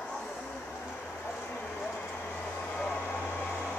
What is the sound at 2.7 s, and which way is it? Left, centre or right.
Vehicle, centre.